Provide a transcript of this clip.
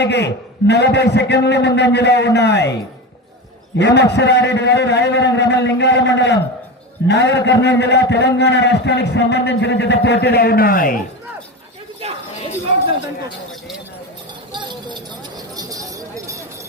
40 సెకండ్ల ముందంజలో ఉన్నాయి. ఎం అక్షరారెడ్డి గారు, రాయవరం గ్రామం, లింగాల మండలం, నాగర్ కర్నూలు జిల్లా, తెలంగాణ రాష్ట్రానికి సంబంధించిన జత పోటీలో ఉన్నాయి.